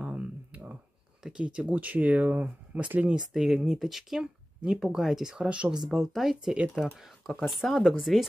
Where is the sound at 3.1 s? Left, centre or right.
Centre.